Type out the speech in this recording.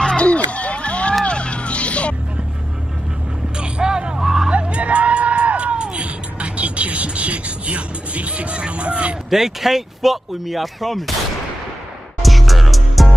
They can't fuck with me, I promise. Straight up.